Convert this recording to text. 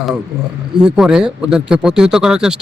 ইয়ে করে ওদেরকে প্রতিহত করার চেষ্টা।